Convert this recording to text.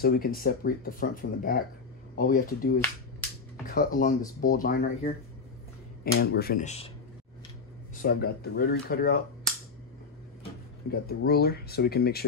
So we can separate the front from the back. All we have to do is cut along this bold line right here, and we're finished. So I've got the rotary cutter out. We got the ruler so we can make sure